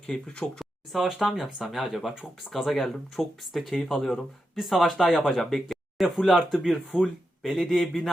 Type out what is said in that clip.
Keyfi çok çok. Bir savaş daha mı yapsam ya acaba? Çok pis gaza geldim. Çok pis de keyif alıyorum. Bir savaş daha yapacağım. Bekle. Yine full artı bir full belediye bina.